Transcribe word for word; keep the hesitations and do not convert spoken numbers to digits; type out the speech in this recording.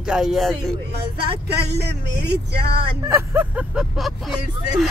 चाहिए ऐसी। मजा कर ले मेरी जान, फिर से।